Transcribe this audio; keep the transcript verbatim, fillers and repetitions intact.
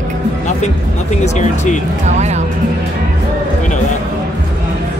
Nothing, nothing is guaranteed. No, I know. We know that.